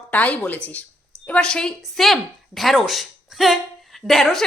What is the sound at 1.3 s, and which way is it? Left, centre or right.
Speech, centre.